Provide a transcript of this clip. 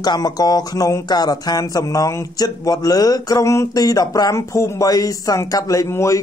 កម្មករក្នុងការដ្ឋានសំណង់ជិតវត្តលើ ក្រុមទី15 ភូមិ3 សង្កាត់លេខ1។